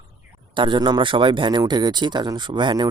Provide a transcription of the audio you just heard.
তার জন্য আমরা সবাই ভ্যানে উঠে গেছি। তার জন্য ভ্যানে।